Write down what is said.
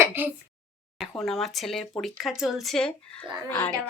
এখন আমার ছেলের পরীক্ষা চলছে। আর।